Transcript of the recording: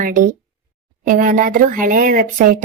ಮಾಡಿ. ನೀವೇನಾದ್ರೂ ಹಳೆಯ ವೆಬ್ಸೈಟ್.